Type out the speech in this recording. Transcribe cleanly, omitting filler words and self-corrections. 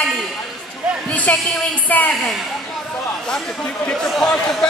Please check in ring 7. Get your posture back.